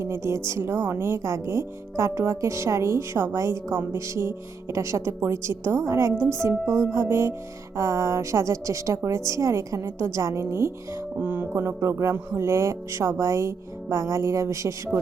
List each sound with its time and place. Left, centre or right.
0.0 s speech: right
6.9 s music: right
7.8 s speech: right
11.2 s music: right
11.5 s speech: right